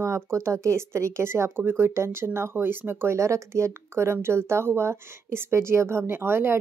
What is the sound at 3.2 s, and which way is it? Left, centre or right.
A woman's voice, right.